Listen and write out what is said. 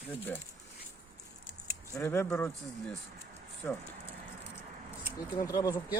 Гриби. Гриби беруться з лісу. Все. Скільки нам треба зубків?